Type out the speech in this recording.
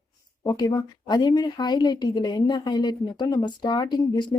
ஓகேவா? அதேமாரி ஹைலைட், இதில் என்ன ஹைலைட்னாக்கா நம்ம ஸ்டார்டிங் பிஸ்னஸ்.